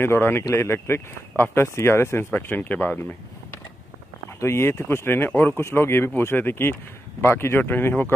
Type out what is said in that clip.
दौड़ाने के लिए electric after CRS inspection के बाद में। तो ये थी कुछ ट्रेनें। और कुछ लोग ये भी पूछ रहे थे कि बाकी जो ट्रेनें हैं वो।